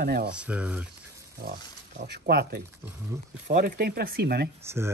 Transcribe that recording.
Né, ó. Certo. Ó, tá os quatro aí. E fora o que tem pra cima, né? Certo.